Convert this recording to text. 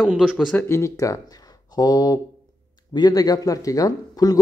Undosh bo'lsa inikka. Xo'p, bu yerda gaplar kelgan. Pulga.